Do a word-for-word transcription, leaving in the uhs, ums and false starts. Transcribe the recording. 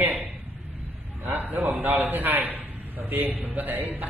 Đó, nếu mà mình đo lần thứ hai, đầu tiên mình có thể tắt.